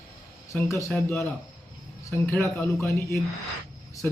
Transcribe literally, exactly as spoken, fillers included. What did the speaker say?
શંકર સાહેબ દ્વારા સંખેડા તાલુકાની એક.